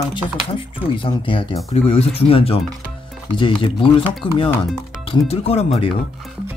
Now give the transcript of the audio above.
최소 30초 이상 돼야 돼요. 그리고 여기서 중요한 점, 이제 물을 섞으면 붕 뜰 거란 말이에요.